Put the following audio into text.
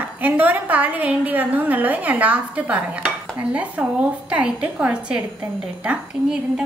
എന്തോരം പാല് വേണ്ടി വന്നു എന്നുള്ളത് ഞാൻ ലാസ്റ്റ് പറയാം. നല്ല സോഫ്റ്റായിട്ട് കുഴച്ചെടുത്തിട്ടുണ്ട് കേട്ടോ. ഇനി ഇതിന്റെ